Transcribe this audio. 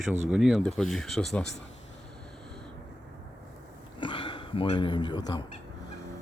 Zgoniłem, dochodzi 16. Moje nie wiem gdzie, o tam.